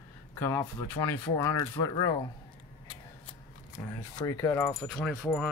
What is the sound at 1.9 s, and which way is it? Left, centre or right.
Speech, left.